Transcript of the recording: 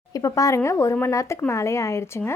இப்போ பாருங்கள், 1 மணி நேரத்துக்கு மேலேயே ஆயிடுச்சுங்க.